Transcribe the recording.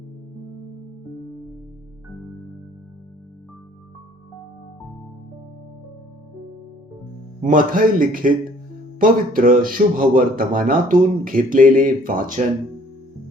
मथय लिखित पवित्र शुभवर्तमानातून घेतलेले वाचन.